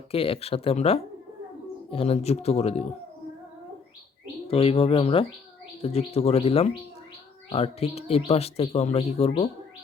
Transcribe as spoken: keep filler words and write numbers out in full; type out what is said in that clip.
একসাথে আমরা এখানে যুক্ত করে দিব। তো এইভাবে আমরা যুক্ত করে দিলাম। আর ঠিক এই পাশ থেকেও আমরা কি করব?